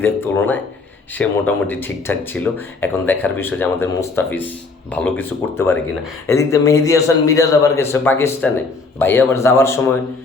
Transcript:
তুলনায় সে মোটামুটি ঠিকঠাক ছিল। এখন দেখার বিষয় যে আমাদের মুস্তাফিজ ভালো কিছু করতে পারে কিনা। এদিক দিয়ে মেহেদী হাসান মিরাজ আবার গেছে পাকিস্তানে। ভাই আবার যাওয়ার সময়